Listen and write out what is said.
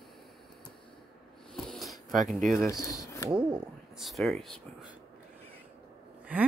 If I can do this. Oh, it's very smooth.